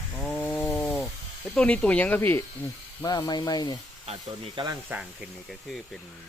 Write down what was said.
โอ้ไอตัวนี้ตัวหยังครับพี่นี่มาใหม่ๆนี่ ตัวนี้กำลังสร้างขึ้นนี่ก็คือเป็น